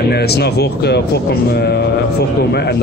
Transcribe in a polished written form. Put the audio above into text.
Snel voorkomen en.